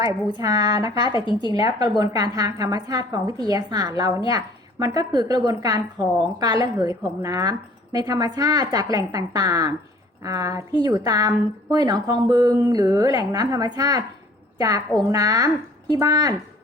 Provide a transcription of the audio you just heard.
ว้บูชานะคะ แต่จริงๆ แล้วกระบวนการทางธรรมชาติของวิทยาศาสตร์เราเนี่ยมันก็คือกระบวนการของการระเหยของน้ำในธรรมชาติจากแหล่งต่างๆที่อยู่ตามห้วยหนองคลองบึง หรือแหล่งน้ำธรรมชาติจากโอ่งน้ำที่บ้าน